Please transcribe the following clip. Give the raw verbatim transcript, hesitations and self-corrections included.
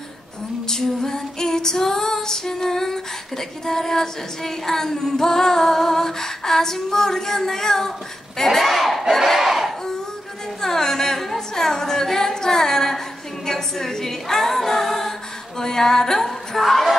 분주한 이 도시는 그대 기다려주지 않는 법 아직 모르겠네요. Baby, baby. 우 그대 떠나는 저도 괜찮아. 신경 쓰지 않아. Boy, I don't cry.